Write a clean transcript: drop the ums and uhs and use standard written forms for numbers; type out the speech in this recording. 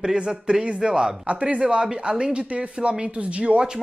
Empresa 3D Lab. A 3D Lab, além de ter filamentos de ótima